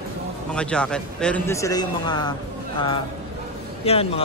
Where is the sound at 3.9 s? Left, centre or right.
Centre.